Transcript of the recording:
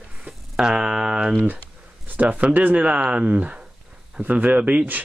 And stuff from Disneyland and from Vero Beach.